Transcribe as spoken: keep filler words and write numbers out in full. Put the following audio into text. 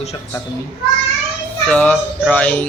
शकता तुम्ही. स ड्रॉइंग.